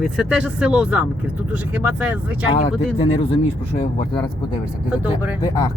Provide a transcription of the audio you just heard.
Це теж село замків. Тут уже хіба це звичайні будинки. Алла, ти не розумієш, про що я говорю. Ти зараз подивишся. То добре. Ти.